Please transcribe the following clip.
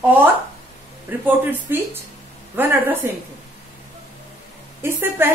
और reported speech one are the same thing. इससे पहले।